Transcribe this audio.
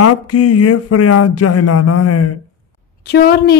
आपकी ये फरियाद जाहिलाना है। चोर ने।